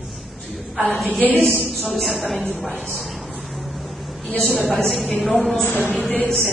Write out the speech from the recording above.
A la que llegues son exactamente iguales. Y eso me parece que no nos permite.